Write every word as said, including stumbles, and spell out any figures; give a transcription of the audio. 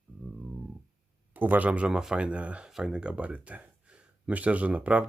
Uważam, że ma fajne, fajne gabaryty. Myślę, że naprawdę.